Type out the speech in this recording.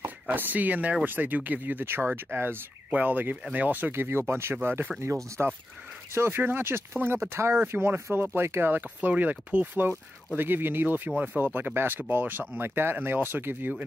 C in there, which they do give you the charge as well. And they also give you a bunch of different needles and stuff. So if you're not just filling up a tire, if you want to fill up like a floaty, like a pool float, or they give you a needle if you want to fill up like a basketball or something like that. And they also give you an